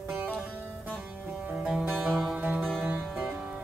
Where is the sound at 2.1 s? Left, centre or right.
Centre.